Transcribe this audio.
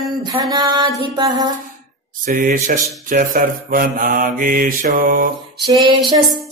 धनाधिपः। शेषश्च सर्वनागेशो। शेषश्च।